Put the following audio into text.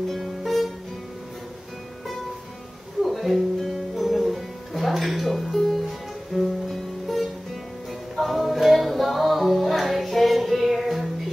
ถูกไหมเนี่ย ถูกปะ ถูกค่ะ All day long I can hear.